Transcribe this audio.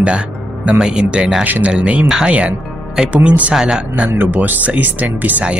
Na may international name Haiyan ay puminsala ng lubos sa Eastern Visayas.